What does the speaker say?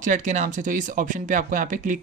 Chat के नाम से, तो इस ऑप्शन पे आपको यहाँ पे क्लिक।